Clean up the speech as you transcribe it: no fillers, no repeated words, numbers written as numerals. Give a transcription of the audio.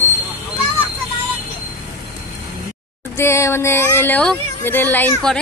দিয়ে মানে এলেও রেল লাইন পরে।